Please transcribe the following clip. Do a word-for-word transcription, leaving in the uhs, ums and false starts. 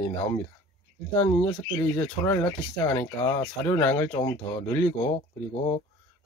나옵니다. 일단 이 녀석들이 이제 초란을 낳기 시작하니까 사료량을 좀 더 늘리고, 그리고